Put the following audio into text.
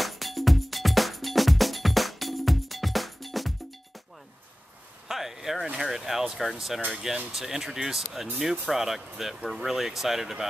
Hi, Aaron here at Al's Garden Center again to introduce a new product that we're really excited about.